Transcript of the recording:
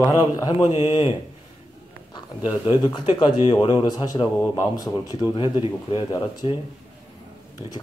할아버지, 할머니 이제 너희들 클 때까지 오래오래 사시라고 마음속으로 기도도 해드리고 그래야 돼. 알았지? 이렇게.